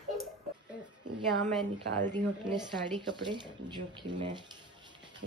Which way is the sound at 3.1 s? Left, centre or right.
Centre.